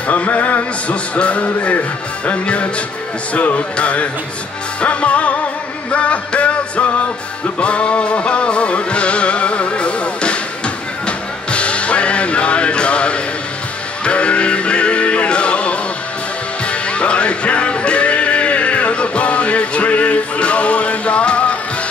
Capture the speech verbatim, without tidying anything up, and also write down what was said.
A man so sturdy and yet so kind, among the hills of the border. When I die, bury me low. I can hear the bonny Tweed flow, and I.